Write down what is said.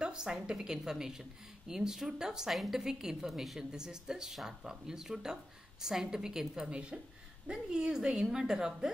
Of Scientific Information. Institute of Scientific Information. This is the short form. Institute of Scientific Information. Then he is the inventor of the